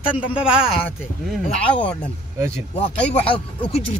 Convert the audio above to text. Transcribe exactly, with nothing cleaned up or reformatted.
Tan dambeba ha ahaatee, lacag oo dhan Raashin. Waa qayb waxaa ku jirta.